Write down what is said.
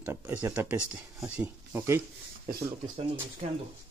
Ese tapeste, así, ¿ok? Eso es lo que estamos buscando.